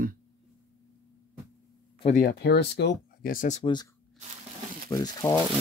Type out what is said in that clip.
For the periscope, I guess that's what it's called.